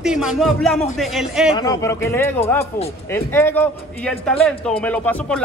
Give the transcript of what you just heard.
No hablamos del ego. Mano, pero que el ego, gafo. El ego y el talento me lo paso por la